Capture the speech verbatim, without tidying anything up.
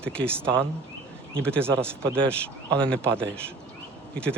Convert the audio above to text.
Такий стан, ніби ти зараз впадеш, але не падаєш. І ти.